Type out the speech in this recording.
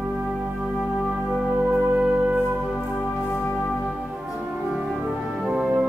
(no speech)